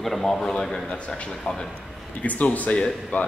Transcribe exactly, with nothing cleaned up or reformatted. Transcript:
We've got a Marlboro logo that's actually covered. You can still see it, but.